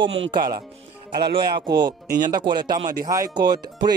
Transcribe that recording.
muŋ ke a la. A la lawyer ko i ɲanta ka wo le taamandi High Court puru.